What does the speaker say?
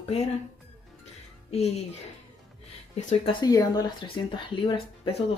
Operan. Y estoy casi llegando a las 300 libras, peso.